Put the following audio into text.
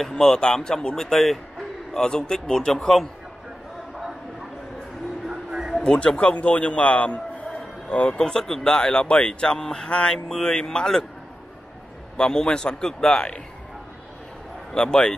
M840T, dung tích 4.0. 4.0 thôi nhưng mà công suất cực đại là 720 mã lực và mô men xoắn cực đại là 7.